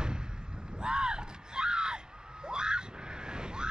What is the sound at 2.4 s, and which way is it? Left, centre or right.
Screaming, right.